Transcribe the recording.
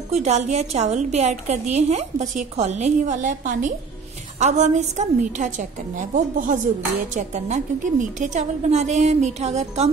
कुछ डाल दिया, चावल भी ऐड कर दिए हैं, बस ये खौलने ही वाला है पानी। अब हमें इसका मीठा चेक करना है, वो बहुत ज़रूरी है चेक करना, क्योंकि मीठे चावल बना रहे हैं, मीठा अगर कम।